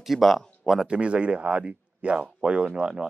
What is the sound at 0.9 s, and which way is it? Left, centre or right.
Speech, right.